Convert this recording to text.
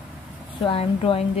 So I am drawing.